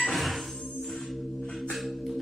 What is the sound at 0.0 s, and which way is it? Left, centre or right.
Music, centre.